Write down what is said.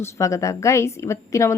ಸ್ವಾಗತ. ಗೈಸ್, ಇವತ್ತಿನ ಒಂದು